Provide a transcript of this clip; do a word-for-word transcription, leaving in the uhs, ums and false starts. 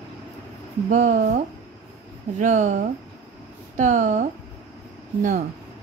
ब र त न।